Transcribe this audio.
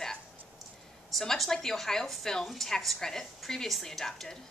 That. So much like the Ohio Film Tax Credit previously adopted,